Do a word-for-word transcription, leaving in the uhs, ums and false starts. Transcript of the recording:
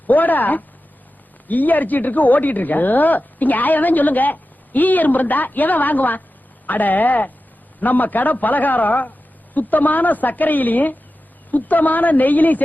போடா, ஈ அரிச்சிட்டு இருக்கு, ஓட்டிட்டு இருக்க. ஐயோ, நீங்க ஆயிரம் தான் சொல்லுங்க, ஈ எறும்பு இருந்தா எவன் வாங்குவான்? அட, நம்ம கடை பலகாரம் சுத்தமான சர்க்கரையிலையும் சுத்தமான நெய்யிலையும்.